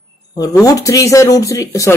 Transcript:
Root 3 से